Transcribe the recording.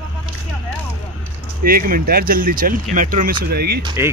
एक मिनट यार, जल्दी चल, मेट्रो मिस हो जाएगी। एक।